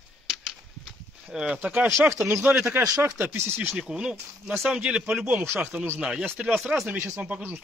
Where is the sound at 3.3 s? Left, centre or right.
Right.